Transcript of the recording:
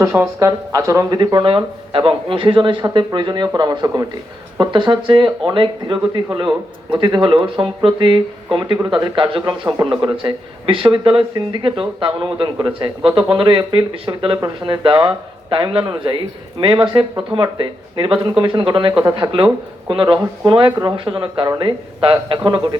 সংস্কার, আচরণবিধি প্রণয়ন এবং অংশীজনের সাথে প্রয়োজনীয় পরামর্শ কমিটি। প্রত্যাশার চেয়ে অনেক ধীরগতি হলেও গতিতে হলেও সম্প্রতি কমিটিগুলো তাদের কার্যক্রম সম্পন্ন করেছে। বিশ্ববিদ্যালয় সিন্ডিকেটও তা অনুমোদন করেছে। গত 15 এপ্রিল বিশ্ববিদ্যালয় প্রশাসনের দেওয়া টাইমলাইন অনুযায়ী মে মাসের প্রথমার্ধে নির্বাচন কমিশন গঠনের কথা থাকলেও কোনো এক রহস্যজনক কারণে তা এখনও গঠিত।